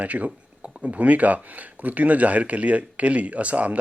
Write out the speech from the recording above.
भूमिका कृतीनं जाहीर केली असं आमदार.